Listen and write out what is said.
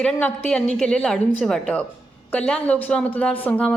किरण नाकती यांनी केले लाडूंचे वाटप. कल्याण लोकसभा मतदारसंघामध्ये.